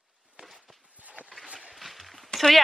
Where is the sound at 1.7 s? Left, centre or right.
Centre.